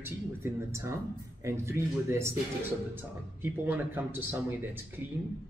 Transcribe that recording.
Within the town, and three, with the aesthetics of the town. People want to come to somewhere that's clean.